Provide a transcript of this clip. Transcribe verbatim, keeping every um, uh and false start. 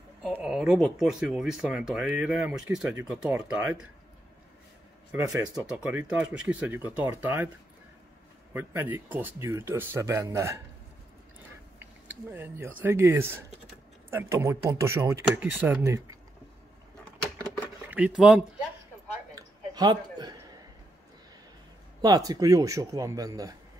A, a robot porszívó visszament a helyére, most kiszedjük a tartályt, befejezte a takarítást, most kiszedjük a tartályt, hogy mennyi koszt gyűlt össze benne. Ennyi az egész. Nem tudom, hogy pontosan hogy kell kiszedni. Itt van. Hát látszik, hogy jó sok van benne.